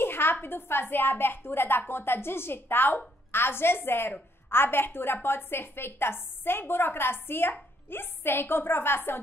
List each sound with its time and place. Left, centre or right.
0.0 s a woman's voice: left